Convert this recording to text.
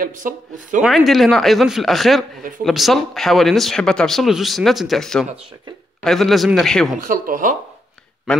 البصل والثوم. وعندي لهنا أيضا في الأخير البصل، حوالي نصف حبه تاع بصل وزوج سنات نتاع الثوم، بهذا الشكل. أيضا لازم نرحيوهم، نخلطوها. ما.